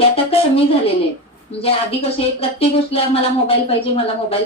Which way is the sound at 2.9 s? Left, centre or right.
Centre.